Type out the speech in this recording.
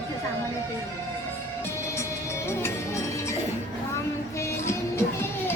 सामान.